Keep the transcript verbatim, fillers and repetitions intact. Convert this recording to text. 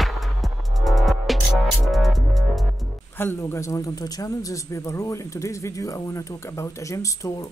Hello guys and welcome to the channel. This is Paper Roll. In today's video I want to talk about a gem store.